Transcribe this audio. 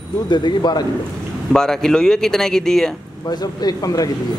दूध दे देगी 12 kilo. 12 kilo. ये कितने की दी है? भाई साहब 1.15 की दी है।